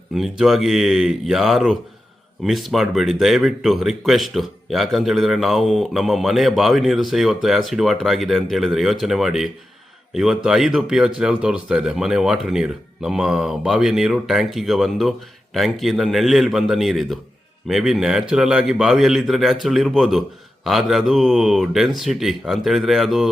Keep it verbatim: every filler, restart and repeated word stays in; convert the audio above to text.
ನಿಜವಾಗಿ ಯಾರು ಮಿಸ್ ಮಾಡಬೇಡಿ, ದಯವಿಟ್ಟು ರಿಕ್ವೆಸ್ಟು. ಯಾಕಂತ ಹೇಳಿದರೆ ನಾವು ನಮ್ಮ ಮನೆಯ ಬಾವಿ ನೀರು ಸಹ ಇವತ್ತು ಆ್ಯಸಿಡ್ ವಾಟರ್ ಆಗಿದೆ ಅಂತ ಹೇಳಿದರೆ ಯೋಚನೆ ಮಾಡಿ. ಇವತ್ತು ಐದು P H level ತೋರಿಸ್ತಾ ಇದೆ ಮನೆ ವಾಟರ್ ನೀರು. ನಮ್ಮ ಬಾವಿಯ ನೀರು ಟ್ಯಾಂಕಿಗೆ ಬಂದು ಟ್ಯಾಂಕಿಯಿಂದ ನೆಳ್ಳಿಯಲ್ಲಿ ಬಂದ ನೀರಿದು. May be natural ಆಗಿ ಬಾವಿಯಲ್ಲಿದ್ದರೆ ನ್ಯಾಚುರಲ್ ಇರ್ಬೋದು, ಆದರೆ ಅದು ಡೆನ್ಸಿಟಿ ಅಂತೇಳಿದರೆ ಅದು.